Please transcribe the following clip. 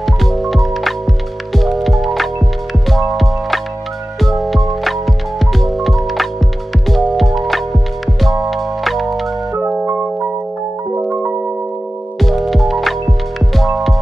(no speech)